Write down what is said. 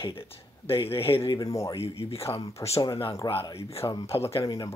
Hate it. They hate it even more. You become persona non grata. You become public enemy number